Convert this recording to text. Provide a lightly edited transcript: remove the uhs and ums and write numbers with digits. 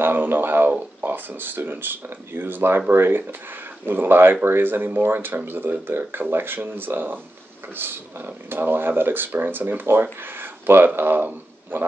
I don't know how often students use libraries anymore in terms of their collections, because I don't have that experience anymore. But when